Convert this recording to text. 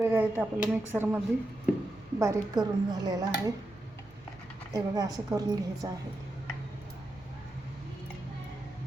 बघा, इथं आपलं मिक्सरमध्ये बारीक करून झालेलं आहे. हे बघा, असं करून घ्यायचं आहे.